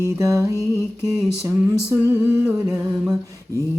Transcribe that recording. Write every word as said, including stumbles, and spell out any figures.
ഇതായി കെ ശംസുൽ ഉലമ. ഈ.